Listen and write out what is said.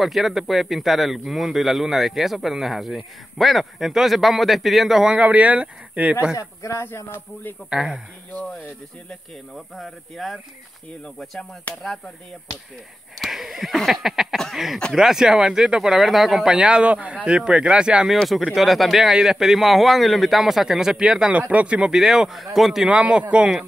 Cualquiera te puede pintar el mundo y la luna de queso, pero no es así. Bueno, entonces vamos despidiendo a Juan Gabriel. Y gracias, pues, gracias, amado público, por aquí yo decirles que me voy a pasar a retirar y los guachamos hasta rato al día porque... Gracias, Juancito, por habernos acompañado. Y pues gracias, amigos suscriptores también. Ahí despedimos a Juan y lo invitamos a que no se pierdan los próximos videos. Continuamos con